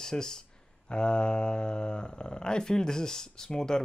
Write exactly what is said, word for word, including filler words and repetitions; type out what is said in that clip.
This is uh, I feel this is smoother.